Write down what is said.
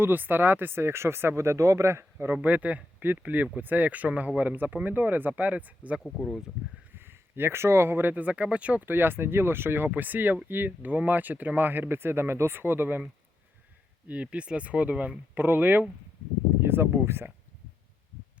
Буду старатися, якщо все буде добре, робити під плівку. Це якщо ми говоримо за помідори, за перець, за кукурузу. Якщо говорити за кабачок, то ясне діло, що його посіяв і двома чи трьома гербіцидами досходовим і післясходовим пролив і забувся.